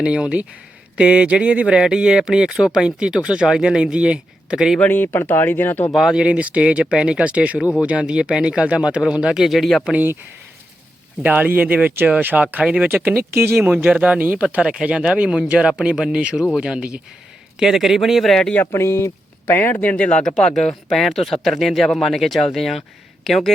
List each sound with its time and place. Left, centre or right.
0.0 s speech: right
4.9 s speech: left
5.9 s speech: centre
6.1 s speech: right; by 9.8 s centre
11.2 s speech: right
12.6 s speech: right
13.7 s speech: right
14.5 s speech: centre
17.6 s speech: centre
18.3 s speech: centre
18.6 s speech: left
19.5 s speech: left
20.2 s speech: centre